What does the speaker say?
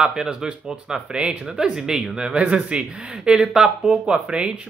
Apenas 2 pontos na frente, né? 2,5, né? Mas assim, ele tá pouco à frente.